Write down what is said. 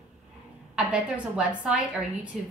I bet there's a website or a YouTube